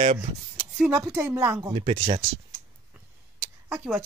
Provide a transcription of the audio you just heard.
Si unapita hii mlango. Nipe t-shirt. Akiwa.